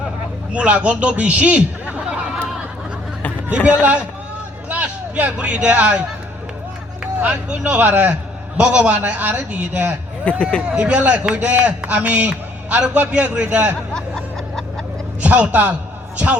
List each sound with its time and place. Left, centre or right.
0.5 s a man's voice: centre
3.7 s a man's voice: centre
10.3 s speech: centre
10.7 s speech: centre
13.9 s snicker: centre
15.2 s a man's voice: centre